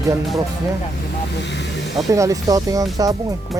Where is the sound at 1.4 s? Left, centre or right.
Left.